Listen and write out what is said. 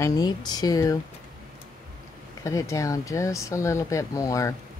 I need to cut it down just a little bit more.